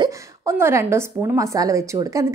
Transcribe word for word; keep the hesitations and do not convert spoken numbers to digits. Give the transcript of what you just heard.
ഒന്നോ രണ്ടോ സ്പൂൺ മസാല വെച്ച് കൊടുക്കുക. എന്നിട്ട്